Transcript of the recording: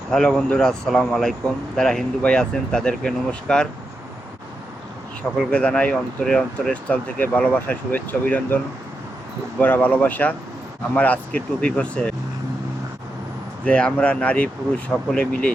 Hello বন্ধুরা, আসসালামু আলাইকুম। যারা হিন্দু ভাই আছেন তাদেরকে নমস্কার। সকলকে জানাই অন্তরে অন্তরস্থল থেকে ভালোবাসা, শুভেচ্ছা, অভিনন্দন, বুক ভরা ভালোবাসা। আমার আজকের টপিক হচ্ছে যে আমরা নারী পুরুষ সকলে মিলে।